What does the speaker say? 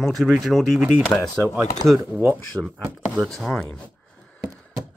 Multi-regional DVD player, so I could watch them at the time.